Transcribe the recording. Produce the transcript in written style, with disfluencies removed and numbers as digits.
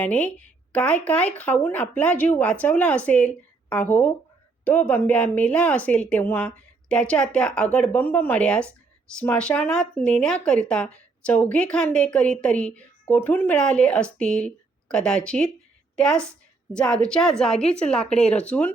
बंब्याने काय काय खाऊन आपला जीव वाचवला असेल? अहो, तो बंब्या मेला असेल तेव्हा त्याच्या त्या अगडबंब मड्यास स्मशानात नेण्याकरिता चौघे खांदेकरी तरी कोठून मिळाले असतील? कदाचित त्यास जागच्या जागीच लाकडे रचून.